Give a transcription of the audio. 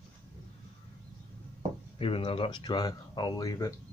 Even though that's dry, I'll leave it.